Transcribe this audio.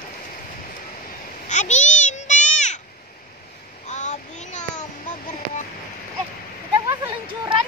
Abi, Mbak. Abi nambah berat. Kita buat seluncuran.